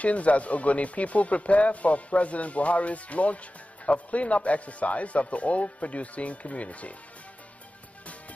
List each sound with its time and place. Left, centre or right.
0.0 s speech: left